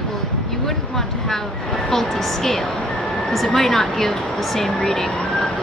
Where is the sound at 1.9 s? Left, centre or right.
Centre.